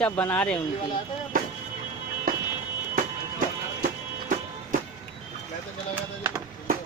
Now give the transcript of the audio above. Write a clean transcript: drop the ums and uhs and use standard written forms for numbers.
बना रहे हैं उनकी। मैं तो चला गया था।